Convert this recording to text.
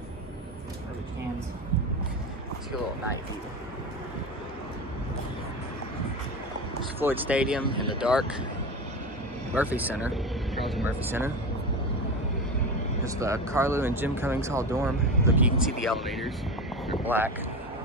Garbage cans. Let's get a little night view. It's Floyd Stadium in the dark. Murphy Center, Charles Murphy Center. There's the Carlu and Jim Cummings Hall dorm. Look, you can see the elevators. They're black.